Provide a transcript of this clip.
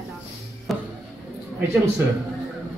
HM sir.